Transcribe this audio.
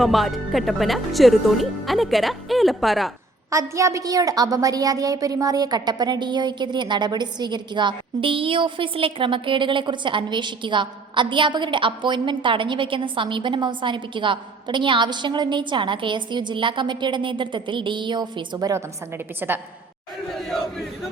Mart, Kattappana, Cheruthoni, Anakkara, Elappara. അധ്യാപികയോട് അപമര്യാദയായി പെരുമാറിയ കട്ടപ്പന ഡിഇഒക്കെതിരെ നടപടി സ്വീകരിക്കുക, ഡിഇഒ ഓഫീസിലെ ക്രമക്കേടുകളെക്കുറിച്ച് അന്വേഷിക്കുക, അധ്യാപകരുടെ അപ്പോയിന്റ്മെന്റ് തടഞ്ഞുവെക്കുന്ന സമീപനം അവസാനിപ്പിക്കുക തുടങ്ങിയ ആവശ്യങ്ങൾ ഉന്നയിച്ചാണ് കെഎസ്യു ജില്ലാ കമ്മിറ്റിയുടെ നേതൃത്വത്തിൽ ഡിഇഒ ഓഫീസ് ഉപരോധം സംഘടിപ്പിച്ചത്.